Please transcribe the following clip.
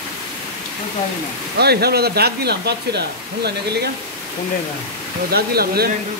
ওই সব ডাক দিলাম পাচ্ছি না, শুনলাই না গেলি? কোন না ডাক দিলাম যে।